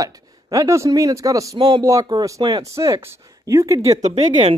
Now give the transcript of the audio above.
That doesn't mean it's got a small block or a slant 6. You could get the big end.